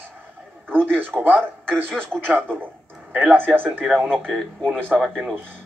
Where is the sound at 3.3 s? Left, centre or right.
Right.